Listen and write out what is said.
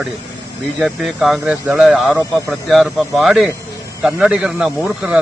BJP Congress ದಳ ಆರೋಪ ಪ್ರತ್ಯಾರೋಪ ಮಾಡಿ ಕನ್ನಡಿಗರನ್ನ ಮೂರ್ಖರ.